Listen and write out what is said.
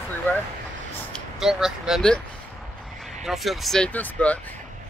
Freeway. Don't recommend it. You don't feel the safest, but